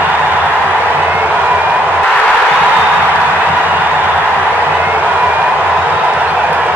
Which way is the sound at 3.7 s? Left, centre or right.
Right.